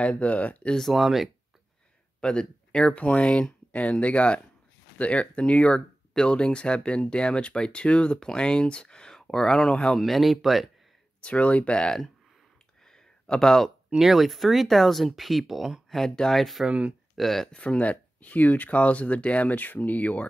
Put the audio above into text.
The airplane, and they got the New York buildings have been damaged by two of the planes, or I don't know how many, but it's really bad. About nearly 3,000 people had died from that huge cause of the damage from New York.